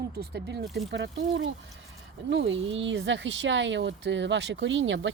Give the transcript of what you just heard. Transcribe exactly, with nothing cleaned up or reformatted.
Стабільну температуру, ну і захищає от е, ваше коріння.